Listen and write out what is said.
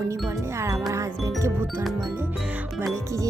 বলে, আর আমার হাজব্যান্ডকে ভূতন বলে। বলে কি যে।